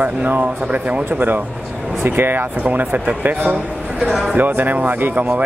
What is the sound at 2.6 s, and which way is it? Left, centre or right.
Speech, right.